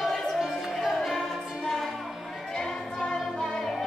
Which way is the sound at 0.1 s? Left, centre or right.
Centre.